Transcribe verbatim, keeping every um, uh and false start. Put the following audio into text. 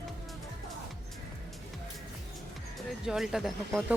জলটা দেখো কত।